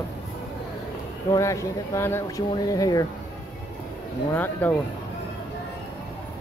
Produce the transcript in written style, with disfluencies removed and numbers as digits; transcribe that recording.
Going out, she can't find out what she wanted in here. Going out the door.